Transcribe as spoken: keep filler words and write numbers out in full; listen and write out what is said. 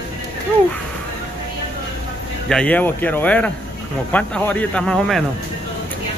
Uf. Ya llevo, quiero ver, como cuántas horitas más o menos.